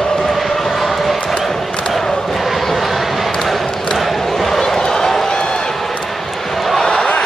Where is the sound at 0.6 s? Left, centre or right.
Centre.